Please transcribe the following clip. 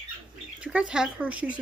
Do you guys have Hershey's?